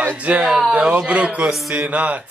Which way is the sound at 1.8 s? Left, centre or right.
Right.